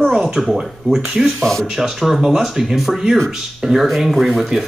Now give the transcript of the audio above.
Altar boy who accused Father Chester of molesting him for years. You're angry with the